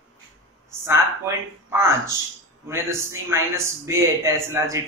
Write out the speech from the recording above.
7.5 ગુણ્યા 10ની -2 ટેસ્લા.